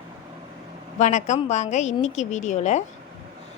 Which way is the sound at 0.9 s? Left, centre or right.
Left.